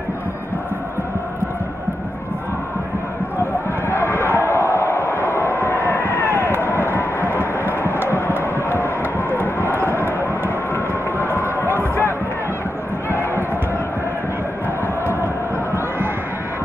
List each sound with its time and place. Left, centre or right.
3.9 s a sound: left
7.8 s music: left
9.4 s run: left